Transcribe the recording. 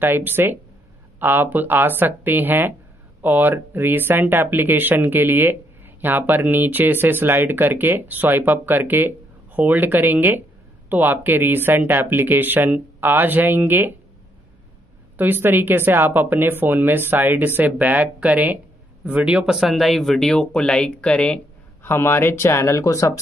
Type से आप आ सकते हैं। और रीसेंट एप्लीकेशन के लिए यहाँ पर नीचे से स्लाइड करके स्वाइप अप करके होल्ड करेंगे तो आपके रीसेंट एप्लीकेशन आ जाएंगे। तो इस तरीके से आप अपने फ़ोन में साइड से बैक करें। वीडियो पसंद आई वीडियो को लाइक करें, हमारे चैनल को सब्सक्राइब।